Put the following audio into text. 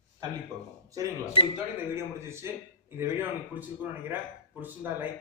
தள்ளி போகும். சரிங்களா? ஸோ இதோட இந்த வீடியோ முடிஞ்சிருச்சு. இந்த வீடியோ உங்களுக்கு பிடிச்சிருக்கும்னு நினைக்கிறேன். பிடிச்சிருந்தா லைக்.